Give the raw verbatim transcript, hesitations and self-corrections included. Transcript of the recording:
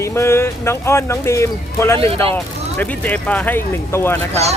ฝีมือน้องอ้อนน้องดีมคนละหนึ่งดอกเดี๋ยวพี่เจปาให้อีกหนึ่งตัวนะครับ